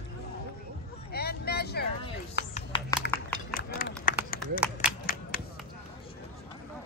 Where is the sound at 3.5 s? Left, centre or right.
Left.